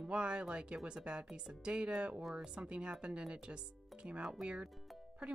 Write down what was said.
Why, like it was a bad piece of data or something happened and it just came out weird. Pretty